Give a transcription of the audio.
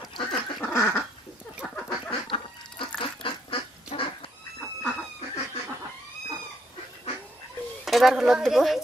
এবার হলুদ দিব।